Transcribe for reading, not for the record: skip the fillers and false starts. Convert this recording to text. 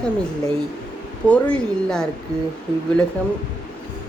இல்லை. பொருள் இல்லார்க்கு இவ்வுலகம்.